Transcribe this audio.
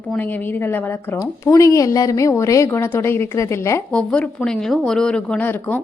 பூனைங்க வீடுகளில் வளர்க்குறோம். பூனைங்க எல்லாருமே ஒரே குணத்தோட இருக்கிறது இல்லை. ஒவ்வொரு பூனைங்களும் ஒரு ஒரு குணம் இருக்கும்.